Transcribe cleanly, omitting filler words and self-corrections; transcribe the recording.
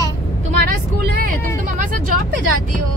तुम्हारा स्कूल है? तुम तो मम्मा से जॉब पे जाती हो।